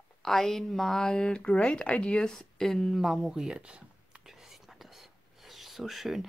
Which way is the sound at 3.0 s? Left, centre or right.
Centre.